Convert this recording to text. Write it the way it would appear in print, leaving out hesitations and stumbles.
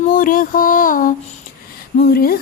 Muruga Muruga.